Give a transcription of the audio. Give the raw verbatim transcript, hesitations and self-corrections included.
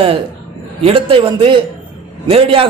இடத்தை வந்து நேரடியாக.